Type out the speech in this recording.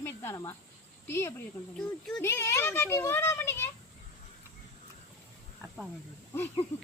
தானம்மா டீ எப்படி இருக்கும்? நீங்க ஏலக்காய் டீ வேணாம் நீங்க. அப்பா.